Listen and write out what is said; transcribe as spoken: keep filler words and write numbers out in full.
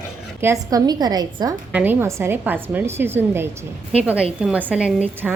Gas कमी करायचा आणि मसाले पाच मिनिट शिजून द्यायचे. हे बघा, इथे मसाल्यांनी छान.